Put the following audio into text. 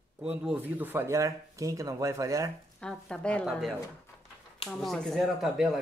Quando o ouvido falhar, quem que não vai falhar? A tabela. A tabela. Se você quiser a tabela.